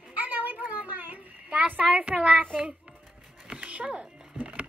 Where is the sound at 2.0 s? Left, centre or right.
Right.